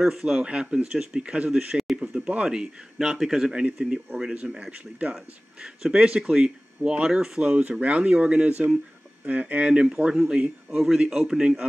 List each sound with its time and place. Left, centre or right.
0.0 s speech: centre
0.4 s speech: right
1.7 s a sound: centre
2.2 s speech: right
3.5 s speech: centre
5.1 s speech: centre